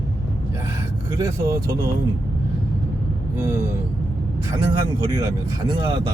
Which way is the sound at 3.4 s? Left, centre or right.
Centre.